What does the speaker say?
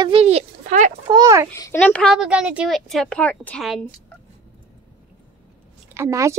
Video part 4, and I'm probably gonna do it to part 10. Imagine.